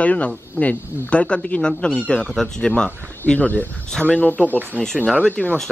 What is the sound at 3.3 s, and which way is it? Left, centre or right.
Speech, left.